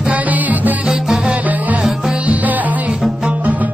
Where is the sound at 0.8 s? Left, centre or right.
Right.